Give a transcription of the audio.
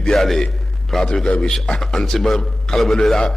විද්‍යාලයේ ප්‍රාථමික අන්තිම කලබල වෙලා.